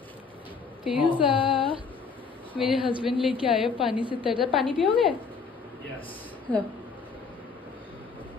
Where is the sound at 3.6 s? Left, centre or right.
Centre.